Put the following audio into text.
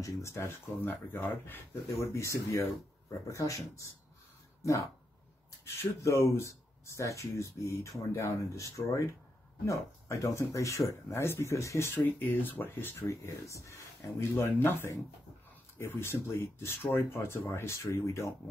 The status quo in that regard, that there would be severe repercussions. Now, should those statues be torn down and destroyed? No, I don't think they should. And that is because history is what history is. And we learn nothing if we simply destroy parts of our history we don't